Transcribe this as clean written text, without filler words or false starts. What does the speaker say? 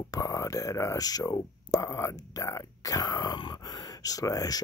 Pod at isopod.com slash